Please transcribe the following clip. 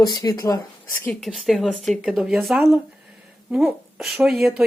Світла, скільки встигла, стільки дов'язала. Ну, що є, то.